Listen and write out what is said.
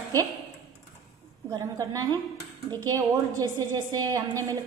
के गरम करना है। देखिए, और जैसे जैसे हमने मिल्क